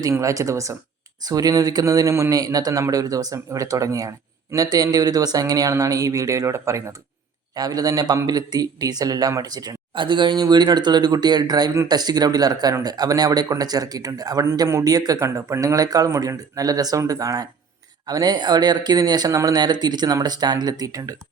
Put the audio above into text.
തിങ്കളാഴ്ച ദിവസം സൂര്യൻ ഉദിക്കുന്നതിന് മുന്നേ ഇന്നത്തെ നമ്മുടെ ഒരു ദിവസം ഇവിടെ തുടങ്ങുകയാണ്. ഇന്നത്തെ എന്റെ ഒരു ദിവസം എങ്ങനെയാണെന്നാണ് ഈ വീഡിയോയിലൂടെ പറയുന്നത്. രാവിലെ തന്നെ പമ്പിലെത്തി ഡീസലെല്ലാം അടിച്ചിട്ടുണ്ട്. അത് കഴിഞ്ഞ് വീടിനടുത്തുള്ള ഒരു കുട്ടിയെ ഡ്രൈവിംഗ് ടെസ്റ്റ് ഗ്രൗണ്ടിൽ ഇറക്കാനുണ്ട്. അവനെ അവിടെ കൊണ്ട് ചേർക്കിയിട്ടുണ്ട്. അവന്റെ മുടിയൊക്കെ കണ്ടു, പെണ്ണുങ്ങളെക്കാളും മുടിയുണ്ട്, നല്ല രസമുണ്ട് കാണാൻ. അവനെ അവിടെ ഇറക്കിയതിന് ശേഷം നമ്മൾ നേരെ തിരിച്ച് നമ്മുടെ സ്റ്റാൻഡിലെത്തിയിട്ടുണ്ട്.